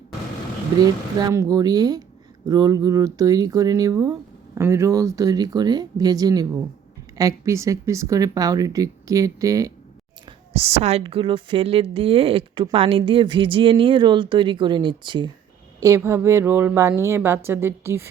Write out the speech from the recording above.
Bread ক্রাম গড়িয়ে রোলগুলো তৈরি করে নিব। আমি রোল তৈরি করে ভেজে নেব। এক পিস এক পিস করে পাউরুটি কেটে সাইডগুলো ফেলে দিয়ে একটু পানি দিয়ে ভিজিয়ে নিয়ে রোল তৈরি করে নিচ্ছি। এভাবে রোল বানিয়ে বাচ্চাদের টিফিন।